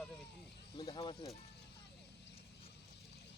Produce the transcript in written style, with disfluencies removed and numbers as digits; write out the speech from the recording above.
আমি দেখা পাচ্ছি না।